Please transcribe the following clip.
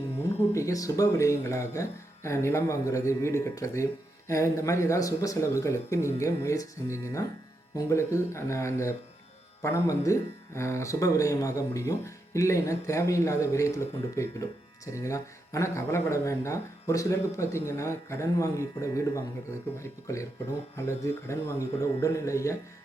முன்கூட்டியே சுப விரயங்களாக நிலம் வாங்குறது, வீடு கட்டுறது, இந்த மாதிரி ஏதாவது சுப செலவுகளுக்கு நீங்கள் முயற்சி செஞ்சீங்கன்னா உங்களுக்கு அந்த பணம் வந்து சுப விரயமாக முடியும். இல்லைன்னா தேவையில்லாத விரயத்தில் கொண்டு போய் விடும். சரிங்களா? ஆனால் கவலைப்பட வேண்டாம். ஒரு சிலருக்கு பார்த்தீங்கன்னா கடன் வாங்கி கூட வீடு வாங்குறதுக்கு வாய்ப்புகள் ஏற்படும். அல்லது கடன் வாங்கி கூட உடல்நிலையை